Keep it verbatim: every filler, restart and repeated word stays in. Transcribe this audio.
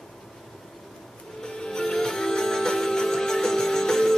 (no speech)